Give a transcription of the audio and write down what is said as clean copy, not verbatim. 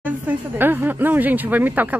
Resistência dele. Uhum. Não, gente, eu vou imitar o que ela